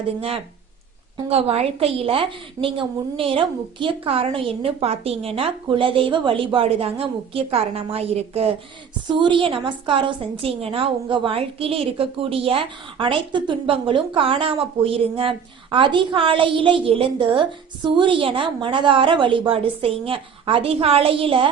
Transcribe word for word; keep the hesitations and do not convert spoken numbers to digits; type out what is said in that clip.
உங்க வாழ்க்கையில நீங்க முன்னேற முக்கிய காரணம் என்ன பார்த்தீங்கன்னா குலதெய்வ வழிபாடு தாங்க முக்கிய காரணமா இருக்கு. சூரிய நமஸ்காரம் செஞ்சீங்கன்னா உங்க வாழ்க்கையில இருக்கக்கூடிய அனைத்து துன்பங்களும் காணாம போயிருங்க. அதிகாலையில எழுந்து சூரியனை மனதார வழிபாடு செய்யுங்க. அதிகாலையில.